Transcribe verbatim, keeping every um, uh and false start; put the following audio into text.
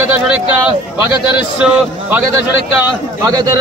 তেরোশো টাকা, বাঘা তেরোশো, বাঘা তেরোশো টাকা, বাঘা তেরো।